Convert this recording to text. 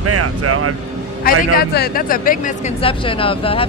Man. So I think that's a big misconception of the heavy